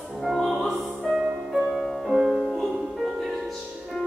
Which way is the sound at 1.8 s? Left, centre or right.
Centre.